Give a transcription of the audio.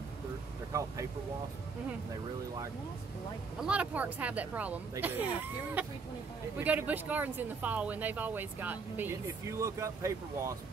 They're called paper wasps. And they really like. A lot of parks have that problem. They do. Yeah, Fury 325. We go to Busch Gardens in the fall and they've always got bees. If you look up paper wasp,